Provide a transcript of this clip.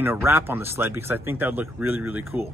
A wrap on the sled because I think that would look really, really cool.